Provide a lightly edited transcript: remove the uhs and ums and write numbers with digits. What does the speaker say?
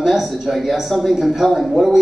Message, I guess, something compelling. What do we